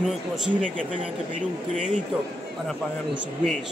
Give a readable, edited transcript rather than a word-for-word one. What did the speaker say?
No es posible que tengan que pedir un crédito para pagar un servicio.